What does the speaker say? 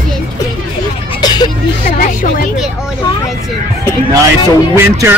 Nice, so winter.